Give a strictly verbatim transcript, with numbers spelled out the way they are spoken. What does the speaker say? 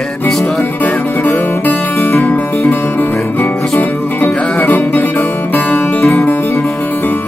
And he started down the road. Where in this world, God only knows.